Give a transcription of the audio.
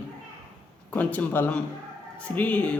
కొంచెం బలం. శ్రీ.